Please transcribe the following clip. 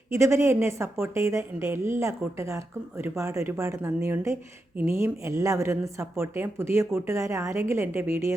ഇതുവരെ എന്നെ സപ്പോർട്ട് ചെയ്ത എന്റെ എല്ലാ കൂട്ടുകാർക്കും ഒരുപാട് ഒരുപാട് നന്ദിയുണ്ട്. ഇനിയും എല്ലാവരും ഒന്ന് സപ്പോർട്ട് ചെയ്യാം. പുതിയ കൂട്ടുകാരാരെങ്കിലും എന്റെ വീഡിയോ